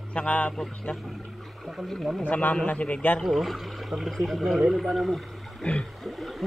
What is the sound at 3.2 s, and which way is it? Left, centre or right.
Speech, centre.